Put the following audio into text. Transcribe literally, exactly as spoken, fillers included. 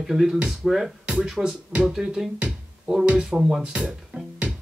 A little square which was rotating always from one step.